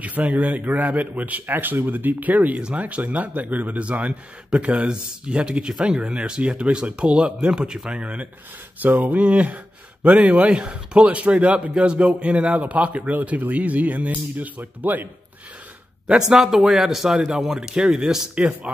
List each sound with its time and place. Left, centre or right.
0.0 s a man's voice: right; by 8.0 s centre
8.0 s speech: right
8.8 s speech: right
10.5 s a man's voice: right
16.1 s a man's voice: centre
18.3 s speech: right